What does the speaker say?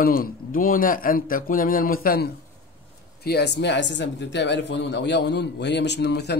ونون دون أن تكون من المثنى. في أسماء أساسا بتنتهي بألف ونون أو ياء ونون وهي مش من المثنى.